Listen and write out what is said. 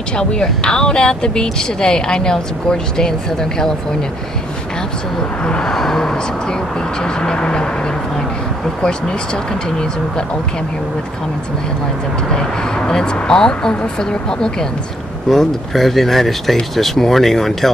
We are out at the beach today. I know it's a gorgeous day in Southern California. Absolutely gorgeous. Clear beaches. You never know what you're going to find. But of course, news still continues, and we've got Old Cam here with comments on the headlines of today. And it's all over for the Republicans. Well, the President of the United States this morning on